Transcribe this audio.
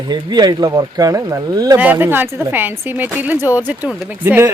Heavy ആയിട്ടുള്ള വർക്കാണ്. നല്ല നേരത്തെ കാണിച്ചത് ഫാൻസി മെറ്റീരിയലും ജോർജറ്റും ഉണ്ട്, മിക്സ്. ഇതിന്റെ.